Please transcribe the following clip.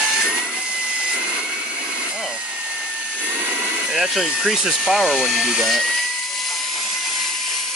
Oh. It actually increases power when you do that.